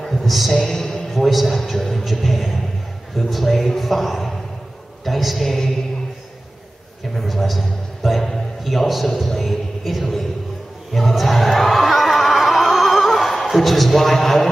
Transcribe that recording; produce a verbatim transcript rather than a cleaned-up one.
That the same voice actor in Japan who played Fi, Daisuke, can't remember his last name, but he also played Italy in Italian, which is why I